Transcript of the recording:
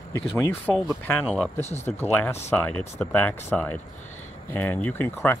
Because when you fold the panel up, this is the glass side, it's the back side, and you can crack